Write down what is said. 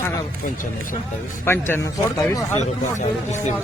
9527. 9527. 053823.